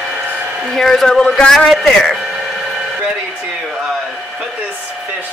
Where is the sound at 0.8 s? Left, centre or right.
Centre.